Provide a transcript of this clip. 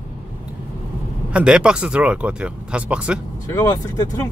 한 4박스 들어갈 것 같아요. 5박스? 제가 봤을 때 트렁크.